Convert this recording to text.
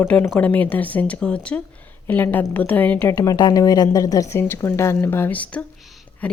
ఫోటోను కూడా మీరు దర్శించుకోవచ్చు. ఇలాంటి అద్భుతమైనటువంటి మఠాన్ని మీరందరూ దర్శించుకుంటారని భావిస్తూ.